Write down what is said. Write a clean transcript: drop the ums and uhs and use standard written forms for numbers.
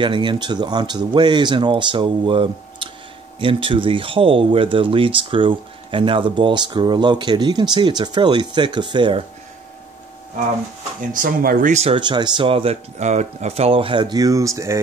Getting onto the ways and also into the hole where the leadscrew and now the ball screw are located. You can see it's a fairly thick affair. In some of my research, I saw that a fellow had used a